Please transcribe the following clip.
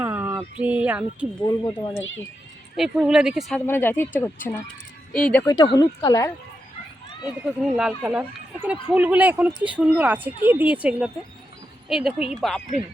বাপরে, আমি কি বলবো তোমাদেরকে, এই ফুলগুলো দেখে সাত মানে যাইতে ইচ্ছে করছে না। এই দেখো, এটা হলুদ কালার, এই দেখো এখানে লাল কালার। এখানে ফুলগুলো এখনো কি সুন্দর আছে, কি দিয়েছে এগুলোতে। এই দেখো, এই বাপরে।